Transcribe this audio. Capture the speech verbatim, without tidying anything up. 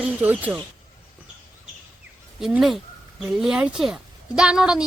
ചോദിച്ചോ? ഇന്നേ വെള്ളിയാഴ്ചയാ. ഇതാണോടാ നീ?